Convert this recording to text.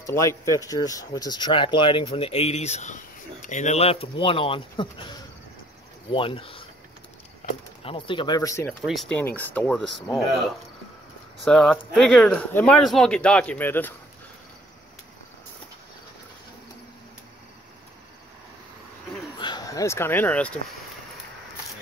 The light fixtures, which is track lighting from the 80s, and they left one on. One. I don't think I've ever seen a freestanding store this small, though. So I figured it might as well get documented. That is kind of interesting.